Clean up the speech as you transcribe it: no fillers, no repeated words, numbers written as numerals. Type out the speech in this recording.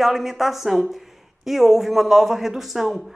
alimentação. E houve uma nova redução.